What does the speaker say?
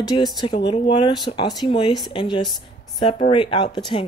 I do is take a little water, some Aussie Moist, and just separate out the tangle.